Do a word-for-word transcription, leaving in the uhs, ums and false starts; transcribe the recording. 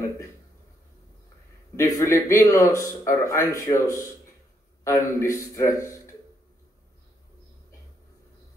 The Filipinos are anxious and distressed.